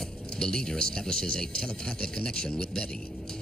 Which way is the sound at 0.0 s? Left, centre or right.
Left.